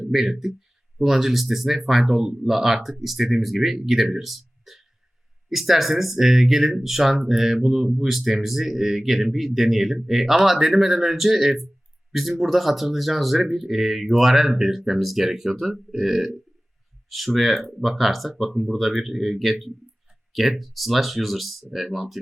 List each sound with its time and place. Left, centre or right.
0.1 s speech: centre
2.2 s speech: centre
2.5 s speech: centre